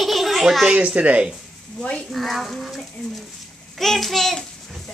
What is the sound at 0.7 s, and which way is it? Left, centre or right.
Speech, right.